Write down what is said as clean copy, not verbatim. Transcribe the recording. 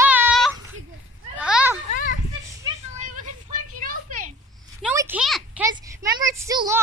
Oh. We can punch it open. No, we can't, because remember it's still locked.